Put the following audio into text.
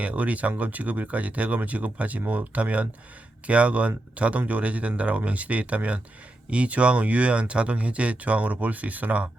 을이 잔금 지급일까지 대금을 지급하지 못하면 계약은 자동적으로 해지된다라고 명시되어 있다면 이 조항은 유효한 자동 해제 조항으로 볼 수 있으나,